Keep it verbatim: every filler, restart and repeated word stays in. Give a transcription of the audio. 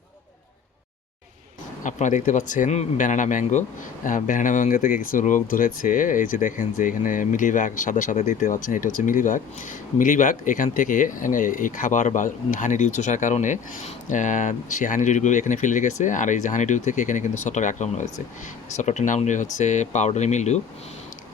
আপনারা দেখতে পাচ্ছেন banana mango, banana mango থেকে কিছু রোগ ধরেছে। এই যে দেখেন যে এখানে মিলিবাগ সাদা সাদা দেখতে পাচ্ছেন, এটা হচ্ছে মিলিবাগ। মিলিবাগ এখান থেকে এই খাবার বা হানিডিউ চোষার কারণে সেই হানিডিউগুলো এখানে ফেলে রেখেছে। আর এই যে হানিডিউ থেকে এখানে কিন্তু ছত্রাক আক্রমণ হয়েছে। ছত্রাকটির নাম হচ্ছে পাউডারি মিলডিউ।